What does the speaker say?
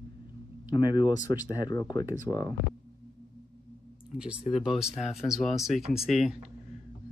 And maybe we'll switch the head real quick as well. And just do the bow staff as well so you can see.